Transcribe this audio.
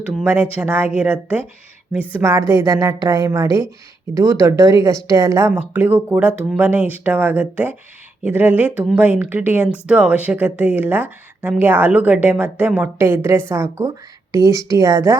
ತುಂಬಾ ಚೆನ್ನಾಗಿರುತ್ತೆ. ಮಿಸ್ ಮಾಡದೆ ಇದನ್ನು ಟ್ರೈ ಮಾಡಿ. ಇದು ದೊಡ್ಡವರಿಗಷ್ಟೇ ಅಲ್ಲ, ಮಕ್ಕಳಿಗೂ ಕೂಡ ತುಂಬಾ ಇಷ್ಟವಾಗುತ್ತೆ. ಇದರಲ್ಲಿ ತುಂಬ ಇಂಗ್ರೀಡಿಯೆಂಟ್ಸ್ದು ಅವಶ್ಯಕತೆ ಇಲ್ಲ. ನಮಗೆ ಆಲೂಗಡ್ಡೆ ಮತ್ತು ಮೊಟ್ಟೆ ಇದ್ದರೆ ಸಾಕು, ಟೇಸ್ಟಿಯಾದ.